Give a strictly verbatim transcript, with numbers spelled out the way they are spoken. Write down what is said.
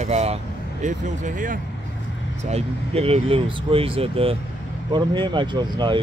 Have our air filter here, so you can give it a little squeeze at the bottom here, make sure there's no